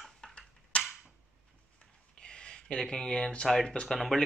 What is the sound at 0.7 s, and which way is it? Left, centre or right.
Cap gun, left.